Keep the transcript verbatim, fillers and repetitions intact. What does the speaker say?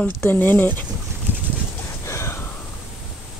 Something in it.